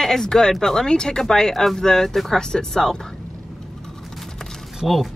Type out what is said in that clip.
It is good, but let me take a bite of the crust itself. Whoa.